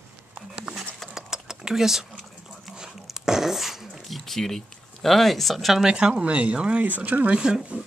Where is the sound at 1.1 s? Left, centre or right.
Centre.